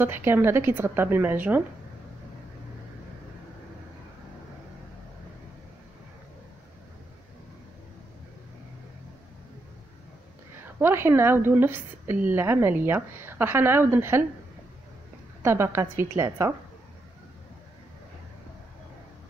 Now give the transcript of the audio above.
السطح كامل هذا كيتغطى بالمعجون. وراح نعاودو نفس العملية، راح نعاود نحل طبقات في 3.